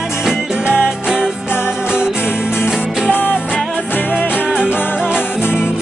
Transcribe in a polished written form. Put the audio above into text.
Your little lighthouse, shine on me. Lighthouse man, I'm all at sea.